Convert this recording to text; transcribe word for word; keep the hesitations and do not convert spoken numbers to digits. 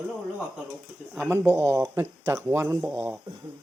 เราเราเว้าตลก อ่ะมันบ่ออกนะจากหัวมันบ่ออก